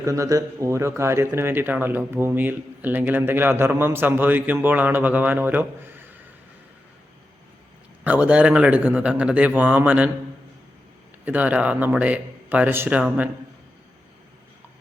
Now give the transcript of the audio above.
എടുക്കുന്നത് ഓരോ കാര്യത്തിന് വേണ്ടിയിട്ടാണല്ലോ. ഭൂമിയിൽ അല്ലെങ്കിൽ എന്തെങ്കിലും അധർമ്മം സംഭവിക്കുമ്പോഴാണ് ഭഗവാൻ ഓരോ അവതാരങ്ങൾ എടുക്കുന്നത്. അങ്ങനെ ദേ വാമനൻ, ഇതാരാ? നമ്മുടെ പരശുരാമൻ.